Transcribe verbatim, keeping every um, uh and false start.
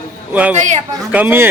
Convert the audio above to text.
कमी है।